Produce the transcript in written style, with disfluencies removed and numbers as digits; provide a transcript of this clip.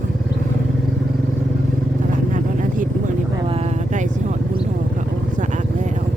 ตลาดนัดวันอาทิตย์มื้อนี้เพราะว่าใกล้สิฮอดบุญหอเขาสะอากแล้ว